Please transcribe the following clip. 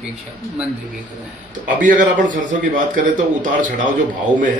अपेक्षा मंदे बिक रहे हैं। तो अभी अगर अपन सरसों की बात करें तो उतार चढ़ाव जो भाव में है।